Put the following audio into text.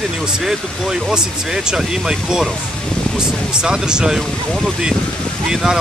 Jedini u svijetu koji osim cvijeća ima i korov u sadržaju, u ponudi i naravno.